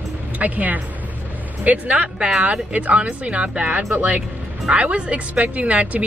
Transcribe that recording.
I can't. It's not bad. It's honestly not bad, but like, I was expecting that to be